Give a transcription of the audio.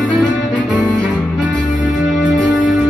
(no speech)